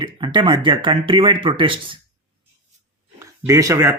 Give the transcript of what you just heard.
అంటే మధ్య, country wide protests, దేశవ్యాప్త.